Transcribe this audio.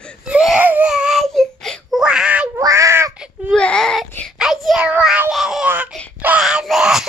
Why? I can't want it.